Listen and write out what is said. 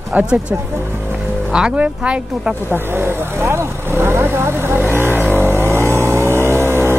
अच्छा अच्छा, आग में था एक टूटा फूटा।